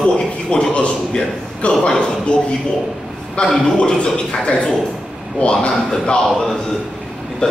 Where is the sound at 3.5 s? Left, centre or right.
Left.